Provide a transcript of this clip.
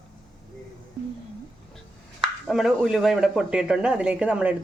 നമ്മുടെ ഉലുവ ഇവിടെ പൊട്ടിയിട്ടുണ്ട്. അതിലേക്ക് നമ്മൾ